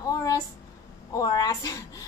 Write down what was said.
Oras, oras.